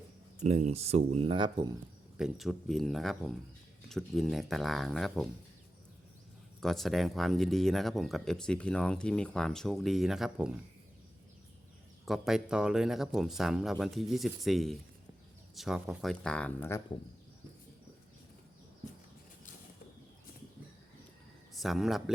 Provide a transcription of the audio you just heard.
10 นะครับผมเป็นชุดวินนะครับผมชุดวินในตารางนะครับผม ก็แสดงความยินดีนะครับผมกับ FC พี่น้องที่มีความโชคดีนะครับผม ก็ไปต่อเลยนะครับผมสำหรับวันที่ 24 ชอบก็ค่อยตามนะครับผม สำหรับ